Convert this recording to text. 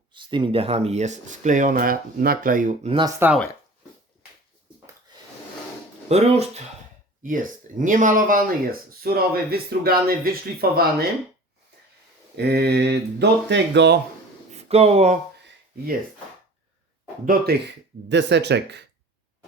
Z tymi dechami jest sklejona na kleju na stałe. Ruszt jest niemalowany, jest surowy, wystrugany, wyszlifowany. Do tego w koło jest do tych deseczek.